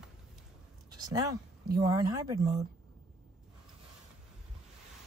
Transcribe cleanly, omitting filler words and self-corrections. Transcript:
Just now, you are in hybrid mode.